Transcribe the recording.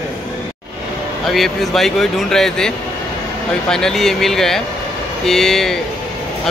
अभी ये पीयूष भाई को ही ढूंढ रहे थे, अभी फाइनली ये मिल गए हैं। ये।